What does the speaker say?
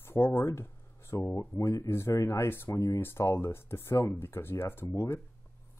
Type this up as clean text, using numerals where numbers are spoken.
Forward. So it's very nice when you install the film because you have to move it.